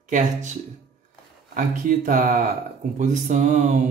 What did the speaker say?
Kert. Aqui tá composição.